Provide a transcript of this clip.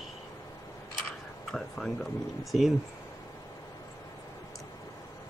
睇翻個面先。